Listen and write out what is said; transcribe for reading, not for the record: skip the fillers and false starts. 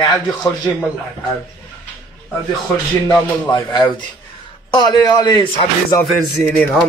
عاودي خرجي من ال live، عاودي عاودي خرجي لنا من ال live عاودي. Allez allez صحاب les affaires زينين.